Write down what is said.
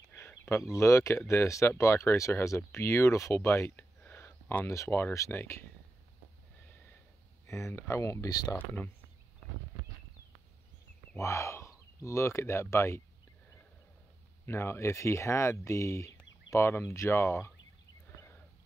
But look at this. That black racer has a beautiful bite on this water snake. And I won't be stopping him. Wow, look at that bite. Now, if he had the bottom jaw